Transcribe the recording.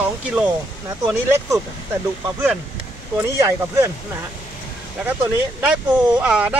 2 กิโลนะตัวนี้เล็กสุดแต่ดุกว่าเพื่อน ตัวนี้ใหญ่กว่าเพื่อนนะฮะ แล้วก็ตัวนี้ได้ปูได้